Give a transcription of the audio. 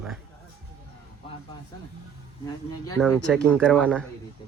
નંગ ચેકિંગ કરવાના.